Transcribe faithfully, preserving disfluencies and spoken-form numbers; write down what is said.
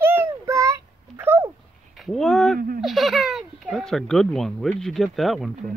But cool. What? That's a good one. Where did you get that one from?